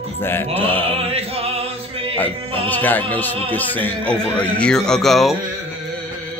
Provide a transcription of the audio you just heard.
That I was diagnosed with this thing over a year ago.